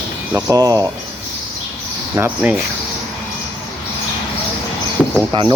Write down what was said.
แล้วก็ นะครับนี่ โครงตาโน